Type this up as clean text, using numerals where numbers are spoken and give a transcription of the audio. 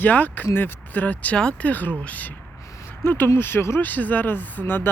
Як не втрачати гроші? Ну, тому що гроші зараз на